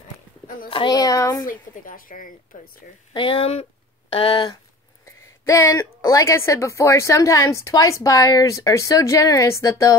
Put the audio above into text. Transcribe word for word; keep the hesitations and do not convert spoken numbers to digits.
I Unless you like, am. sleep with a gosh darn poster. I am. Uh, then, like I said before, sometimes Twice buyers are so generous that they'll